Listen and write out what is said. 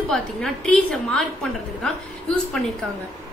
பார்த்தீங்கன்னா ட்ரீஸை மார்க் பண்றதுக்கு தான் யூஸ் பண்ணிருக்காங்க.